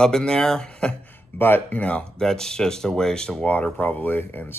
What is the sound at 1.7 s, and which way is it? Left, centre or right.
Speech, left.